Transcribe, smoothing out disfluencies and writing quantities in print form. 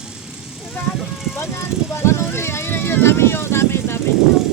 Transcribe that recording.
One only. Ayun, ayun, dami yun, dami, dami.